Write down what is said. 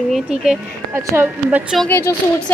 हुई है, ठीक है। अच्छा, बच्चों के जो सूट्स।